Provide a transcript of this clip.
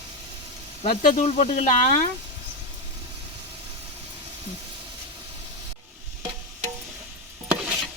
வத்த தூள் போட்டுக்கலாம்.